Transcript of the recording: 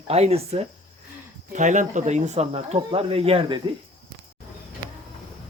Aynısı Tayland'da da insanlar toplar ve yer dedi.